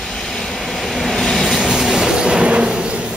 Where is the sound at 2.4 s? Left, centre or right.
Right.